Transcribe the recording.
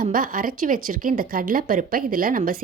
நம்ம அரைச்சி வச்சுருக்க இந்த கடலைப்பருப்பை இதில் நம்ம